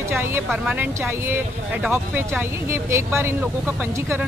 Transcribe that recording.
चाहिए, परमानेंट चाहिए, एडहॉक पे चाहिए, ये एक बार इन लोगों का पंजीकरण।